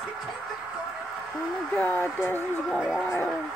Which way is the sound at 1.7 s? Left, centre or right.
Left.